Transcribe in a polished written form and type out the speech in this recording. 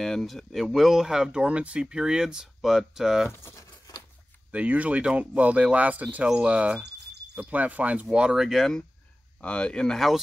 And it will have dormancy periods, but they usually don't, well, they last until the plant finds water again. In the house.